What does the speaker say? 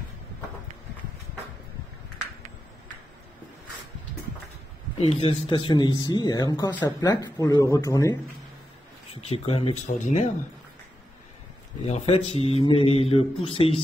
Il est stationné ici, il y a encore sa plaque pour le retourner, ce qui est quand même extraordinaire. Et en fait, il le poussait ici.